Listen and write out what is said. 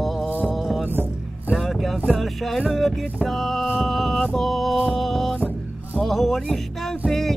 Lelkem felsejlő titkában, ahol Isten fény.